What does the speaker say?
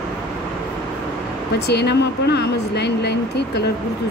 પછી એનામાં પણ આમ જ લાઈન લાઈનથી કલર પૂરતું.